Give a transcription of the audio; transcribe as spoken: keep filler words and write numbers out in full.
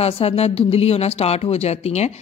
साथ ना धुंधली होना स्टार्ट हो जाती हैं।